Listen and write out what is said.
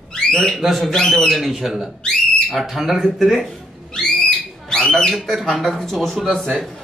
দর্শক জানতে পারলেন ইনশাল্লাহ। আর ঠান্ডার ক্ষেত্রে? ঠান্ডার ক্ষেত্রে ঠান্ডার কিছু ওষুধ আছে।